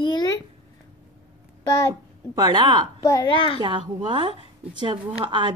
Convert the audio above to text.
पड़ा। क्या हुआ? जब वह